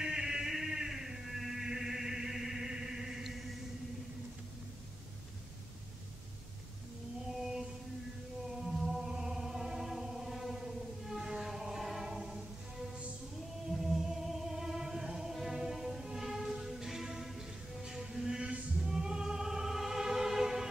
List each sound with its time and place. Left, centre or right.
0.0 s a sound: centre
7.2 s music: centre
8.8 s music: centre
13.7 s music: centre